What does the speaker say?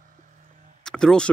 They're also